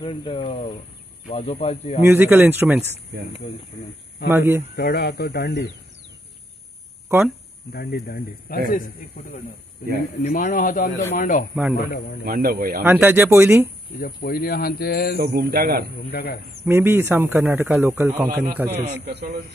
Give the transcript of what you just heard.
वाजोवपाची. Musical instruments. Musical instruments. मागीर? चड आहा तो दांडी. कोण? दांडी, दांडी. निमाणो आहा तो आमचो मांडो. मांडो. मांडव हय. आनी ताजे पयलीं? तेच्या पयलीं आहा ते तो घुमटाकार. घुमटाकार. Maybe some Karnataka local Konkani cultures.